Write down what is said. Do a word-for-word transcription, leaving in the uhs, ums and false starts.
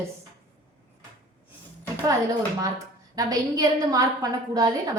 இப்போ அதில் ஒரு மார்க். நம்ம இங்கேருந்து மார்க் பண்ணக்கூடாது. நம்ம.